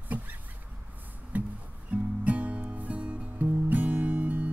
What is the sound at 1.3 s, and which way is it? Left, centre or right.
Music, right.